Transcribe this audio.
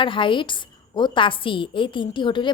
Heights ও তাসি, এই তিনটি হোটেলে।